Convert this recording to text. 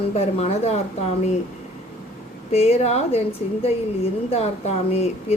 அன்பர் மனதார் தாமே, பேராதென் சிந்தையில் இருந்தார் தாமே.